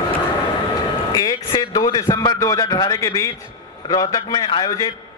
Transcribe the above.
1 से 2 दिसंबर 2018 के बीच रोहतक में आयोजित।